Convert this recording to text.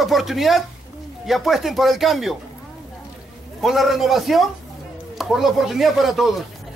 Oportunidad y apuesten por el cambio, por la renovación, por la oportunidad para todos.